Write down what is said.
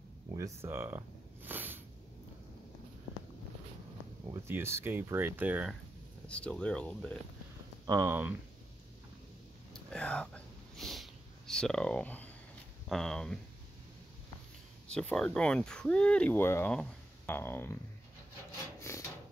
With the escape right there. It's still there a little bit. Yeah. So, so far going pretty well.